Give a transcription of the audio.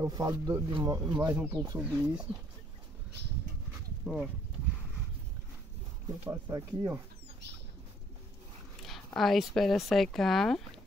Eu falo mais um pouco sobre isso. Ó. Vou passar aqui, ó. Aí espera secar.